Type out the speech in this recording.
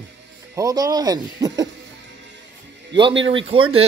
Hold on. You want me to record this?